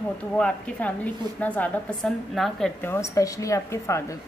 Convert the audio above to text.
हो तो वो आपकी फैमिली को उतना ज़्यादा पसंद ना करते हो, स्पेशली आपके फादर।